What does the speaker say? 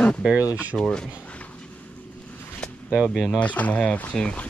Barely short. That would be a nice one to have too.